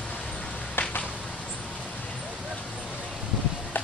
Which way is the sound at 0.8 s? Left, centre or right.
Left.